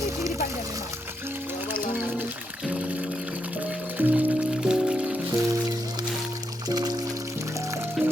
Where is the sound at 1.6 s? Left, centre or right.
Right.